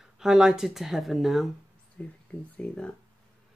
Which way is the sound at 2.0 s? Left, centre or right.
Centre.